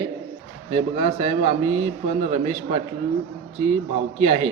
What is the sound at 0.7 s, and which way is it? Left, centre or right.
Speech, right.